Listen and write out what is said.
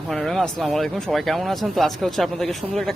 আসসালামু আলাইকুম, সবাই কেমন আছেন? তো আজকে হচ্ছে আপনাদেরকে সুন্দর একটা